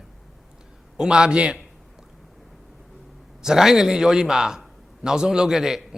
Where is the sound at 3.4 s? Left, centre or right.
Centre.